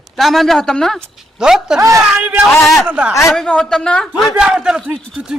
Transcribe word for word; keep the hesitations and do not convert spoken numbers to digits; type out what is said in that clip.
তা আমি বিয়া হতাম না। ধর তোর। আমি বিয়া করতাম না। আমি বিয়া হতাম না। তুই বিয়া করতে না, তুই তুই তুই।